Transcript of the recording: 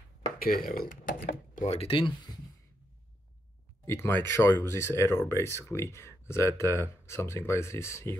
Okay, I will plug it in. It might show you this error basically, that something like this.